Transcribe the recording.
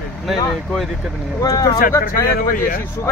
नहीं, कोई दिक्कत नहीं है। सेट करके।